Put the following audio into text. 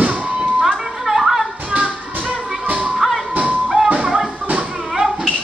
那你这个汉家，你是有太糊涂的事情。